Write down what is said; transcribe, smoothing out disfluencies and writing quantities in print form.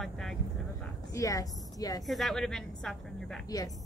Bag instead of a box. Yes, yes. Because that would have been softer on your back. Yes.